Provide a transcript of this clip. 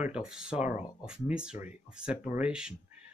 of sorrow, of misery, of separation.